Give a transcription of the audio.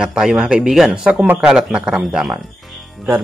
Tayo mga kaibigan sa kumakalat na karamdaman. God.